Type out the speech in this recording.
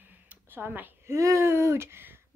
So I have my huge